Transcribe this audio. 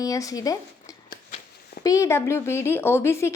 Years ಇದೆ. PWBD, OBC.